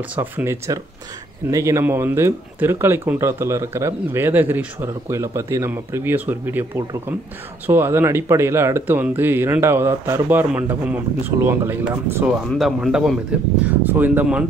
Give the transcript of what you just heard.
Of nature. இன்றைக்கி நம்ம வந்து திருக்கலைக்குன்றத்தில் இருக்கிற வேதகிரீஸ்வரர் கோயிலை பற்றி நம்ம ப்ரீவியஸ் ஒரு வீடியோ போட்டிருக்கோம். ஸோ அதன் அடிப்படையில் அடுத்து வந்து இரண்டாவதாக தர்பார் மண்டபம் அப்படின்னு சொல்லுவாங்க இல்லைங்களா? ஸோ அந்த மண்டபம் இது. ஸோ இந்த